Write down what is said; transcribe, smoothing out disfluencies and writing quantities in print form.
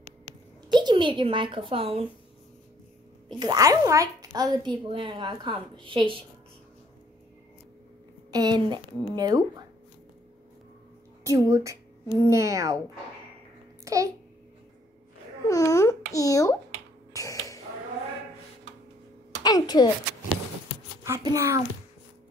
Did you mute your microphone? Because I don't like other people hearing our conversations. No. Do it now. Okay. You. Enter. Happy now.